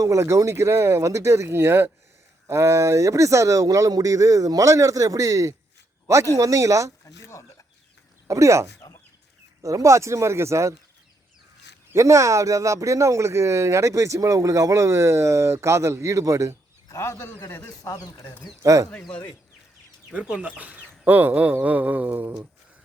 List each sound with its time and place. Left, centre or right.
0.0 s speech: right
7.0 s a sound: left
8.3 s speech: right
8.8 s chicken: left
9.6 s speech: right
11.9 s speech: right
16.9 s a man's voice: left
17.8 s speech: left
18.6 s speech: right
20.1 s speech: centre